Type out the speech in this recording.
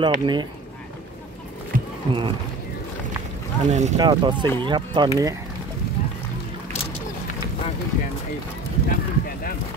รอบนี้ คะแนน9-4ครับตอนนี้ ตั้งขึ้นแกนไอ้ตั้งขึ้นแกนด้าน